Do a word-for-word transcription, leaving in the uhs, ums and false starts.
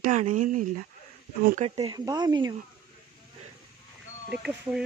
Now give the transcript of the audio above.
അണയുന്നില്ല, നോക്കട്ടെ. ബാ മിനു, ഇവിടെയൊക്കെ ഫുൾ.